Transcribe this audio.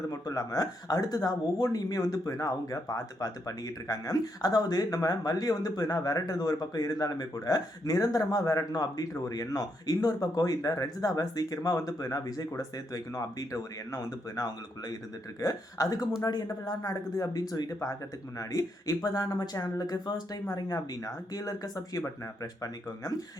மட்டும் இல்லாம அடுத்ததா ஒவ்வொன்றையுமே வந்து பார்த்தீங்கன்னா அவங்க பார்த்து பார்த்து பண்ணிக்கிட்டு இருக்காங்க. அதாவது நம்ம மல்லியை வந்து பார்த்தீங்கன்னா விரட்டுறது ஒரு பக்கம் இருந்தாலுமே கூட நிரந்தரமா விரட்டணும் அப்படின்ற ஒரு எண்ணம், இன்னொரு பக்கம் இந்த ரஞ்சிதாவை சீக்கிரமா வந்து பார்த்தீங்கன்னா விஜய் கூட சேர்த்து வைக்கணும் அப்படின்ற ஒரு எண்ணம் வந்து பார்த்தீங்கன்னா அவங்களுக்குள்ள இருந்துட்டு இருக்கு. அதுக்கு முன்னாடி என்னவெல்லாம் நடக்குது அப்படின்னு சொல்லிட்டு பார்க்கறதுக்கு முன்னாடி இப்பதான் நம்ம சேனலுக்கு ஃபர்ஸ்ட் டைம் வரீங்க அப்படின்னா கீழே இருக்க சப்ஸ்கிரைப் பட்டனை ப்ரெஸ் பண்ணிக்கோங்க.